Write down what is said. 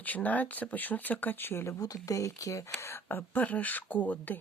Почнуться качели, будуть деякі перешкоди.